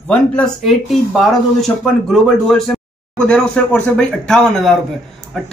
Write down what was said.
OnePlus 8T 12/256 global dual SIM को दे रहा हूँ सिर्फ और सिर्फ भाई 58,000 रुपए।